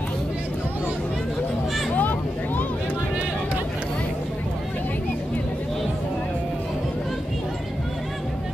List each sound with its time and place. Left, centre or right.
2.0 s vehicle: left